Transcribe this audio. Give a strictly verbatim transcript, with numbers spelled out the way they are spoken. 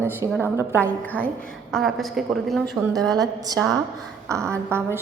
সিঙ্গারা আমরা প্রায়ই খাই। আর আকাশকে করে দিলাম সন্ধ্যাবেলার চা, আর বাবা।